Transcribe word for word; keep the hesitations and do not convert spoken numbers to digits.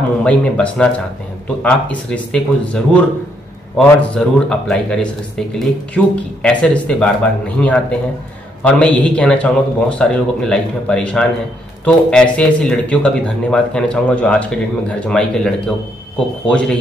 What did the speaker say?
मुंबई में बसना चाहते हैं तो आप इस रिश्ते को ज़रूर और ज़रूर अप्लाई करें इस रिश्ते के लिए, क्योंकि ऐसे रिश्ते बार बार नहीं आते हैं। और मैं यही कहना चाहूँगा कि बहुत सारे लोग अपने लाइफ में परेशान हैं, तो ऐसे ऐसी लड़कियों का भी धन्यवाद कहना चाहूँगा जो आज के डेट में घर जमाई के लड़कियों को खोज रही।